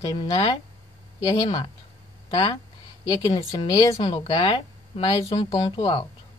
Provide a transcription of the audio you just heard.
Terminar e arremato, tá? E aqui nesse mesmo lugar, mais um ponto alto.